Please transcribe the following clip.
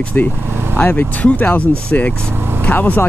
I have a 2006 Kawasaki.